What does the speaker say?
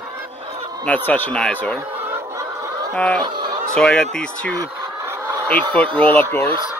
Not such an eyesore. So I got these two 8-foot roll-up doors.